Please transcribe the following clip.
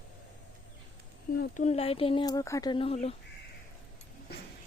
নতুন লাইট এনে আবার খাটানো হলো।